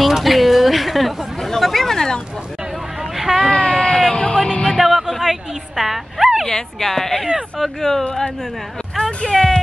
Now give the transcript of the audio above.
Thank you. Papirma na lang po. Hi! Kukunin niyo daw akong artista. Yes, guys. O go, ano na. Okay!